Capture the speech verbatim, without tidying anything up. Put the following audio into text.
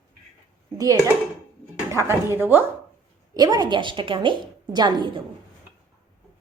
দিয়ে এটা ঢাকা দিয়ে দেবো। এবারে গ্যাসটাকে আমি জ্বালিয়ে দেবো।